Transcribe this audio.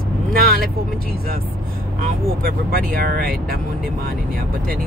Nah, left for me Jesus. I hope everybody alright that Monday morning, yeah. But anyway.